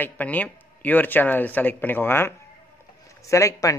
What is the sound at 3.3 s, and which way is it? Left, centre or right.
Speech, left.